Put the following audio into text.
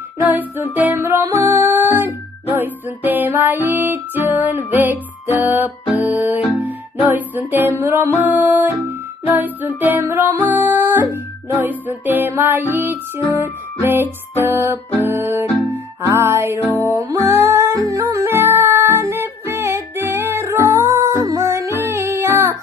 Noi suntem români, noi suntem aici în veci stăpâni. Noi suntem români, noi suntem români, noi suntem aici în veci stăpâni. Hai român, lumea ne vede, România.